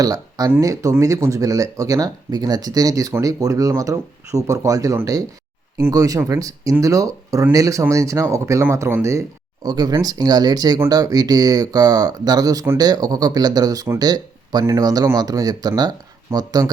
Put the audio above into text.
అన్ని 9 పుంజు పిల్లలే. ఓకేనా? మీకు నచ్చితేనే తీసుకోండి. కోడి పిల్లలు మాత్రం సూపర్ క్వాలిటీలో ఉంటాయి. ఇంకో విషయం ఫ్రెండ్స్, ఇందులో 2 ఏళ్ళకి సంబంధించిన ఒక పిల్ల మాత్రం ఉంది. ఓకే ఫ్రెండ్స్, ఇంకా లేట్ చేయకుండా వీటి యొక్క ధర చూసుకుంటే, ఒక్కొక్క పిల్ల ధర చూసుకుంటే 1200 మాత్రమే చెప్తున్నా మొత్తం.